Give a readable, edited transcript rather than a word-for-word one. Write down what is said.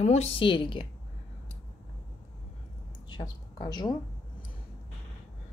Серьги. Сейчас покажу.